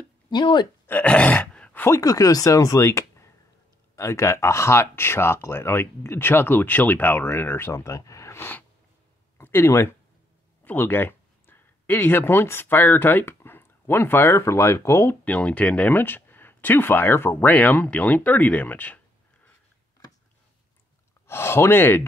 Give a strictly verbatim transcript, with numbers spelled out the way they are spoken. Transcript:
You know what? Fuecoco sounds like I got a hot chocolate, like chocolate with chili powder in it or something. Anyway, little guy. eighty hit points, fire type. One fire for live coal, dealing ten damage. Two fire for ram, dealing thirty damage. Honedge.